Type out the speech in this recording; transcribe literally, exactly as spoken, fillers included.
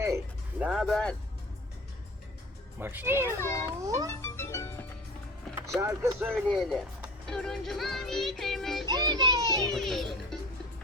Hey, ne haber? Bak şimdi. Şarkı söyleyelim. Turuncu, mavi, kırmızı, yeşil. Oradakiler söylüyor.